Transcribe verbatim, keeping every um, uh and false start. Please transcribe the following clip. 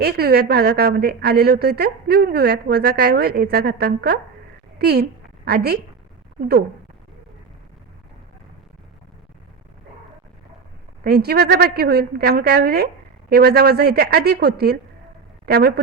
एक लिहूयात भागाकारामध्ये आलेलं होतं इथं लिहून घेऊयात. वजा काय होईल? एचा घातांक तीन अधिक दोन. यांची वजाबाकी होईल, त्यामुळे काय होईल? हे वजा वजा इथे अधिक होतील, त्यामुळे.